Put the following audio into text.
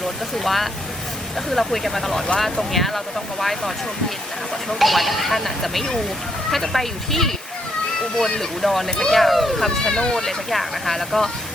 รถก็คือว่า ก็คือเราคุยกันมาตลอดว่าตรงเนี้ยเราจะต้องมาไหว้ตอนช่วงเย็นนะคะเพราะช่วงกลางวันท่านอาจจะไม่อยู่ท่านจะไปอยู่ที่ อุบลหรืออุดรอะไรสักอย่างคำชะโนดอะไรสักอย่างนะคะ แล้วก็